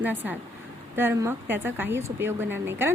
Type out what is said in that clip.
नसाल तर मग त्याचा काहीच उपयोग होणार नाही, कारण.